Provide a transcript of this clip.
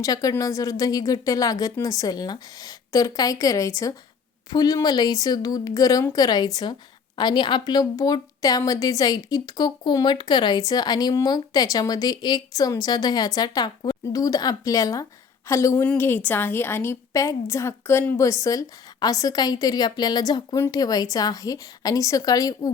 तुमच्याकडनं जर दही घट्ट लागत नसेल ना, तर काय करायचं, फुल मलईचं दूध गरम करायचं आणि आपलं बोट त्यामध्ये जाईल इतकं कोमट करायचं आणि मग त्याच्यामध्ये एक चमचा दह्याचा टाकून दूध आपल्याला हलवून घ्यायचं आहे आणि पॅक झाकण बसल असं काहीतरी आपल्याला झाकून ठेवायचं आहे आणि सकाळी.